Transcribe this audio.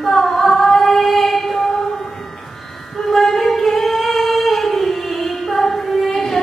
पाए तो मन के दीपक।